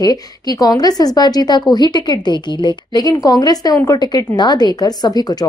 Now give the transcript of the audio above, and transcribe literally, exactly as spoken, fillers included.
कि कांग्रेस इस बार जीता को ही टिकट देगी, लेकिन कांग्रेस ने उनको टिकट न देकर सभी को।